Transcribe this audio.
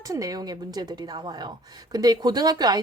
내용의 문제들이 나와요. 근데 이 고등학교 아이.